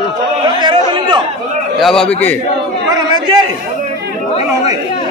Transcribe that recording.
क्या भाव बिके?